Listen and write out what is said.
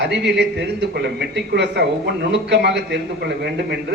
அறிவியலை தெரிந்து கொள்ள, மெட்டிகுலஸாக ஒவ்வொரு நுணுக்கமாக தெரிந்து கொள்ள வேண்டும் என்று.